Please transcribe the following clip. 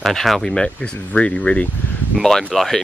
and how we met. This is really, really mind-blowing.